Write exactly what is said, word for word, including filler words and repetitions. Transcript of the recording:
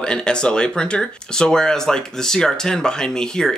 An S L A printer. So whereas like the C R ten behind me here